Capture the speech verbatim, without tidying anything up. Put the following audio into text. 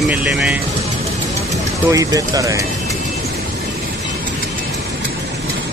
मेले में तो ही बेहतर है।